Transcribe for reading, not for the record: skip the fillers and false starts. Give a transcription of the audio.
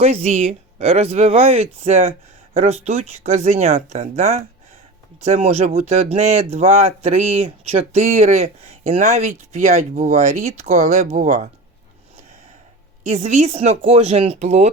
Козі розвиваються, ростуть козенята. Да? Це може бути одне, два, три, чотири і навіть п'ять буває. Рідко, але буває. І, звісно, кожен плод.